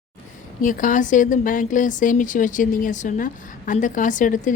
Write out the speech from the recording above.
நீங்கள் காசு எதுவும் பேங்க்கில் சேமித்து வச்சுருந்தீங்கன்னு சொன்னால் அந்த காசு எடுத்து.